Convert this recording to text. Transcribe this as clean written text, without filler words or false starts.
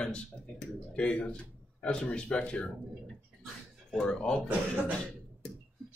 I think you're right. Okay, let's have some respect here for all Christians.